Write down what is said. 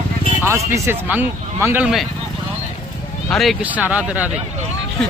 Auspicious Mangalmay. Hare Krishna, Radhe Radhe.